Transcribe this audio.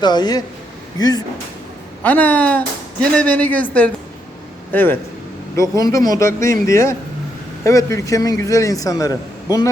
Dahi 100. Ana gene beni gösterdi. Evet. Dokundum odaklıyım diye. Evet, ülkemin güzel insanları. Bunlar.